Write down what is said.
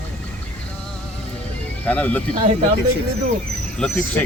काय नाव आहे? लतीफ, लतीफ शेख.